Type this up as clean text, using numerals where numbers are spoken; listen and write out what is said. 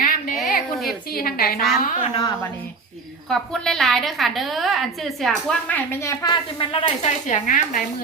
งามเด้คุณ FC ทางใดเนาะเนาะบัดนี้ ขอบคุณหลายๆเด้อค่ะ เด้ออันซื้อเสื้อพวงมาให้แม่ยายผ้าที่มันเราได้ใส่เสื้องามได้มือ